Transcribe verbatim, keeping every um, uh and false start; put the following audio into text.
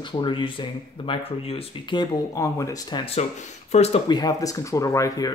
Controller using the micro U S B cable on Windows ten. So first up, we have this controller right here.